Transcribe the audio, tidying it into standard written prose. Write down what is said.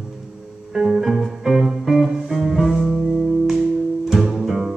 (no speech)